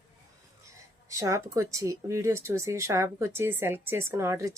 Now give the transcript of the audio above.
షాప్కి వచ్చి వీడియోస్ చూసి షాప్కి వచ్చి సెలెక్ట్ చేసుకుని ఆర్డర్.